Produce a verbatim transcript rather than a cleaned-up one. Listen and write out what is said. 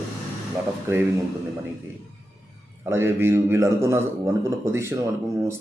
Lot of craving ఉంటుంది మనీకి. అలాగే వీళ్ళు వీళ్ళు అనుకున్న అనుకున్న పొజిషన్, అనుకున్న.